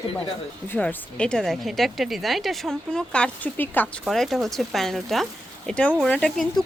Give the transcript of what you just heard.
Viewers, এটা দেখেন, এটা একটা ডিজাইন, এটা সম্পূর্ণ কারচুপি কাজ করা। এটা হচ্ছে প্যানেলটা, এটাও ওনাটা কিন্তু।